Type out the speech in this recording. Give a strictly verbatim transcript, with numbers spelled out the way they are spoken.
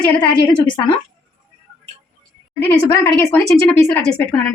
చేయాలో తయారు చేయడం చూపిస్తాను. అంటే నేను శుభ్రంగా కడిగేసుకొని చిన్న చిన్న పీసులు కట్ చేసి పెట్టుకున్నాను.